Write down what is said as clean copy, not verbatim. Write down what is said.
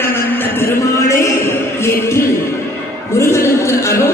வந்த பெருமாளே என்று முருகனுக்கு.